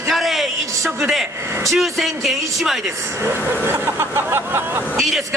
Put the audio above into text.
カレー1食で抽選券1枚です。いいですか？